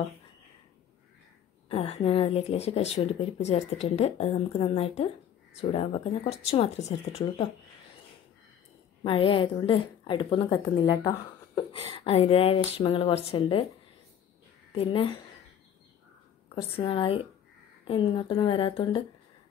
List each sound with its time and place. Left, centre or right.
1.7 s a woman's voice: left
9.0 s a woman's voice: left
14.7 s a woman's voice: left
16.7 s a woman's voice: left